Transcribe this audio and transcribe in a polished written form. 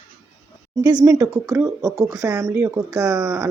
Engagement ఒక్కొక్కరు ఒక్కొక్క family ఒక్కొక్క.